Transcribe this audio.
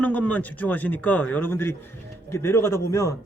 것만 집중하시니까 여러분들이 이렇게 내려가다 보면.